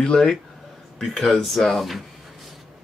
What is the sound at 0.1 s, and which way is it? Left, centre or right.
Speech, centre.